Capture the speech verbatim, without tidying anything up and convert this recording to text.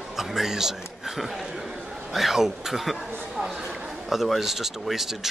Amazing. I hope. Otherwise, it's just a wasted